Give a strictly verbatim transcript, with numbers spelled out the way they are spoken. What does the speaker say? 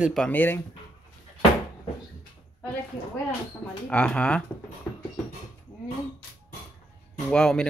Milpa, miren. Para que huelan los tamalitos. Ajá. Mm. Wow, miren.